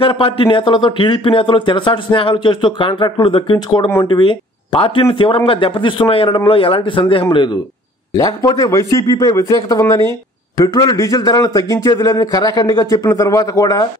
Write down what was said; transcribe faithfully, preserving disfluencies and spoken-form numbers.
అధికార పార్టీ నేతలతో టీడీపీ నేతలు తెరసాటు స్నేహాలు చేస్తూ కాంట్రాక్టులు దక్కించుకోవడం వంటివి పార్టీని తీవ్రంగా దెబ్బతీస్తున్నాయనడంలో ఎలాంటి సందేహం లేదు. లేకపోతే వైసీపీపై వ్యతిరేకత ఉందని, పెట్రోల్ డీజిల్ ధరలను తగ్గించేది లేదని ఖరాఖండిగా చెప్పిన తర్వాత కూడా